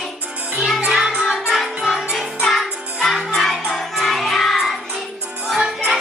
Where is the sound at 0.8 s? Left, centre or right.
Centre.